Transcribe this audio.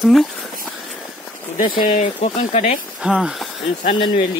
तुमने? उधर से कोकण कडे। हाँ। संदन वैली।